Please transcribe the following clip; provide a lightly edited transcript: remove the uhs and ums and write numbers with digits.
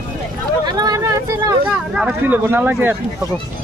আৰু কি ল'ব নালাগে, হ'ব।